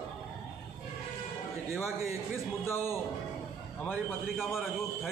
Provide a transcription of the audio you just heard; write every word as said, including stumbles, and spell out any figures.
કે જેવા કે એકવીસ મુદ્દાઓ અમારી પત્રિકામાં રજૂ થઈ.